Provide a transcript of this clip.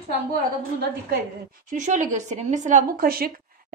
Lütfen bu arada bunu da dikkat edin. Şimdi şöyle göstereyim. Mesela bu kaşık.